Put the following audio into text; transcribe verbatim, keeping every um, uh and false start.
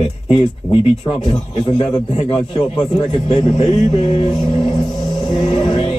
Here's We Be Trumpin' is another bang on Shortbus Records, baby, baby. Right.